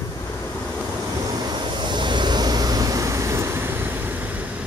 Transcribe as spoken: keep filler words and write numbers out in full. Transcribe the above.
(no speech)